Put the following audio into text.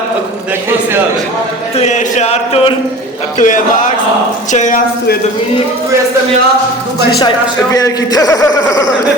O kurde, jak włosy. Tu jest jeszcze Artur, a tu jest Max, Czejas, tu jest Dominik. Tu jestem ja. Dzisiaj wielki.